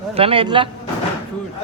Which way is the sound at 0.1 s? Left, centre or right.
Centre.